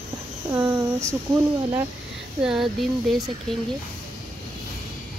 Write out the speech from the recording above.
सुकून वाला दिन दे सकेंगे।